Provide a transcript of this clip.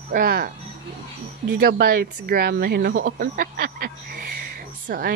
Gigabytes gram na hinuon. So,